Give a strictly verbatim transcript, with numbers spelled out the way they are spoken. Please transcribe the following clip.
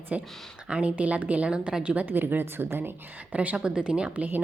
आहे आणि तेलात गेल्यानंतर अजिबात विरघळतसुद्धा नाही. तर अशा पद्धतीने आपले हे.